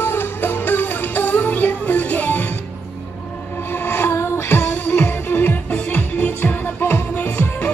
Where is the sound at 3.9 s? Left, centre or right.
Left.